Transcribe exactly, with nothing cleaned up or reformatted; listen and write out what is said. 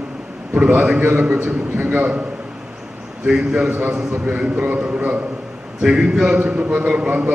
ఇప్పుడు రాజకీయాల్లోకి వచ్చి ముఖ్యంగా జగిత్యాల శాసనసభ్యులు అయిన తర్వాత కూడా జగిత్యాల చుట్టుపక్కల ప్రాంతాలు.